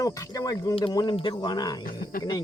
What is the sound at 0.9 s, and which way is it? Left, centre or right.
Speech, left.